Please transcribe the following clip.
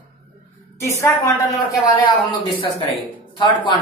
तीसरा quantum number के बारे में अब हम लोग डिस्कस करेंगे, थर्ड क्वांटम।